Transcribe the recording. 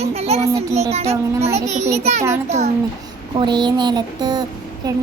പോന്നിട്ടുണ്ട് കേട്ടോ. അങ്ങനെ മഴയൊക്കെ പെയ്തിട്ടാണ് തോന്നുന്നത്. കുറേ നിലത്ത്.